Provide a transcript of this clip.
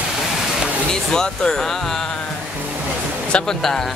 We need water. Hi. Saan punta?